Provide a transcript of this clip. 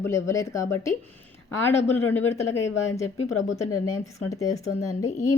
డబ్బులు ఇవ్వలేదు కాబట్టి ఆ డబ్బులు రెండు విడతలుగా ఇవ్వాలని చెప్పి ప్రభుత్వం నిర్ణయం తీసుకున్నట్టు తెలుస్తుందండి. ఈ